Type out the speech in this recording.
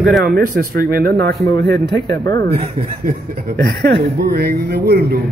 Go down Mission Street, man, they'll knock him over the head and take that bird. No bird hanging in there with him, though.